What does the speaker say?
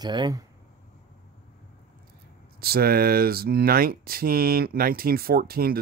Okay. It says 1914 to